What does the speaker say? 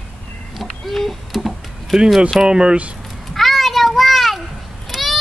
Hitting those homers. Oh, the one.